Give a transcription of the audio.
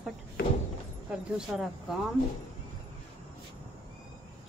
कर दूँ सारा काम।